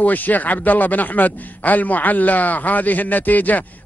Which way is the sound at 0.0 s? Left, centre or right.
Left.